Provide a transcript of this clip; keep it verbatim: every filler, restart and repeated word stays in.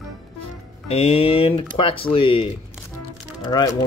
And Quaxly. All right, one.